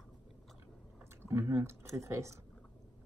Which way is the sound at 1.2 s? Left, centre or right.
Right.